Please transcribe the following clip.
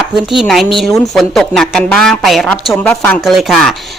พื้นที่ไหนมีลุ้นฝนตกหนักกันบ้างไปรับชมรับฟังกันเลยค่ะ